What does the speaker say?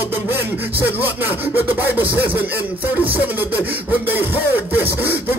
The men said, look now, the Bible says in 37 that when they heard this, they